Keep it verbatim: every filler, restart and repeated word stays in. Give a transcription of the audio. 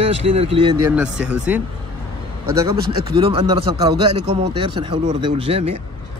كاش لينا ال client ديالنا السي حسين، هذا غير باش ناكدوا لهم ان راه تنقراو كاع les commentaires، تنحاولوا نرضيو الجميع.